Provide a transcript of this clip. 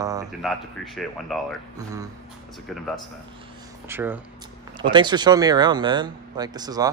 It did not depreciate $1. That's a good investment. True. Well, thanks for showing me around, man. Like, this is awesome.